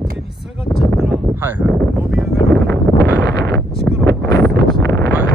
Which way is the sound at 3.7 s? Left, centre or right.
Centre.